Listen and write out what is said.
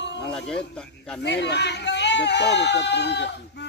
Malagueta, canela, de todo se produce aquí.